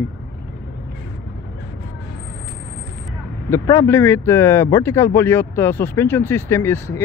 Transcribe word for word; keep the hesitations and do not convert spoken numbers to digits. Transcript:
The problem with the vertical volute uh, suspension system is